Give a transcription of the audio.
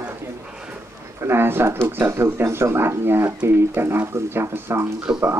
កណាសាធុសាធុ។ ខ្ញុំសូមអនុញ្ញាតពីករុណាគុណម្ចាស់ព្រះសង្ឃគ្រប់ព្រះ